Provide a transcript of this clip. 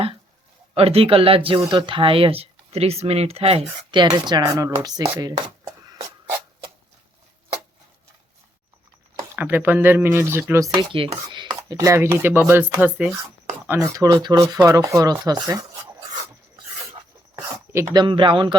અડધી કલાક જેવું તો થાય જ, 30 મિનિટ થાય ત્યારે ચણાનો લોટ શેકાઈ રહે. આપણે 15 મિનિટ જેટલો શેકીએ એટલે આવી રીતે બબલ્સ થશે અને થોડો થોડો ફરો ફરો થશે, એકદમ બ્રાઉન.